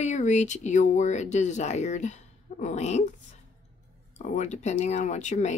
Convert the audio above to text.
You reach your desired length, or depending on what you're making.